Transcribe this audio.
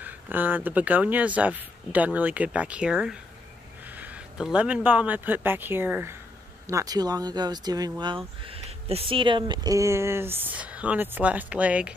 The begonias I've done really good back here. The lemon balm I put back here not too long ago is doing well. The sedum is on its last leg.